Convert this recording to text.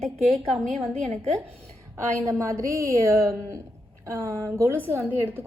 கேட்காமே வந்து எனக்கு இந்த மாதிரி கொலுசு வந்து எடுத்து.